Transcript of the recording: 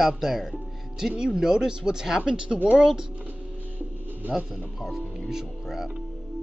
Out there? Didn't you notice what's happened to the world? Nothing apart from the usual crap.